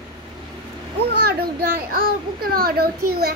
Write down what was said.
ပကအီၣ်ဒိးဒီးအီၣ် ပကအီၣ်ဒိးထံဝဲ.